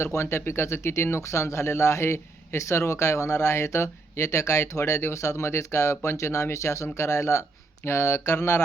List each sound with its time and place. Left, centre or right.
0.0 s speech: left
7.9 s mantra: left